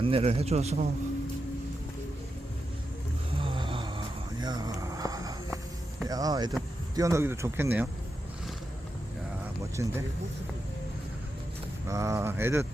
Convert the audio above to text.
안내를 해줘서. 아, 야, 애들 뛰어놀기도 좋겠네요. 야, 멋진데? 아, 애들.